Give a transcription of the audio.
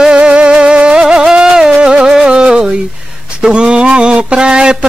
យស្ទុះប្រែ។